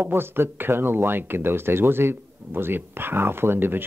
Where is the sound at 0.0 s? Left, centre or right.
Right.